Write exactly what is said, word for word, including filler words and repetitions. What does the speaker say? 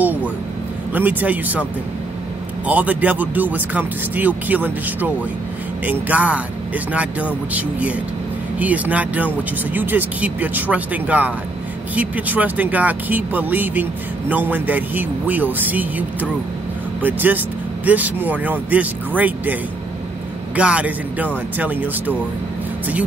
Forward. Let me tell you something. All the devil do is come to steal, kill, and destroy. And God is not done with you yet. He is not done with you. So you just keep your trust in God. Keep your trust in God. Keep believing, knowing that he will see you through. But just this morning, on this great day, God isn't done telling your story. So you